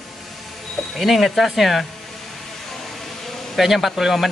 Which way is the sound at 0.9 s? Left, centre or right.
Centre.